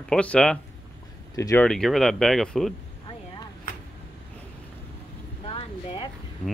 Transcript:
Posa, did you already give her that bag of food? Oh yeah. Done, Beb.